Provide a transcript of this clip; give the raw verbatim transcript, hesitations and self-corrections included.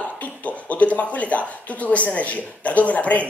Tutto. Ho detto, ma a quell'età, tutta questa energia, da dove la prendi?